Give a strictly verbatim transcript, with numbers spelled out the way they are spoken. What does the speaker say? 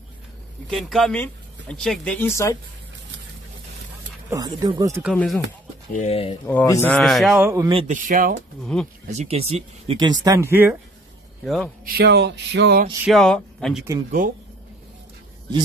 You can come in and check the inside. Oh, the dog wants to come as well. Yeah. Oh, This is the nice. shower. We made the shower. Mm-hmm. As you can see, you can stand here. Yeah. Shower, shower, shower, and you can go.